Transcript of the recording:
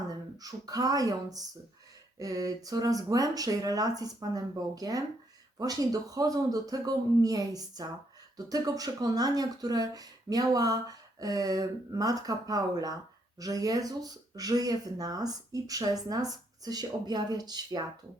Szukając coraz głębszej relacji z Panem Bogiem, właśnie dochodzą do tego miejsca, do tego przekonania, które miała matka Paula, że Jezus żyje w nas i przez nas chce się objawiać światu.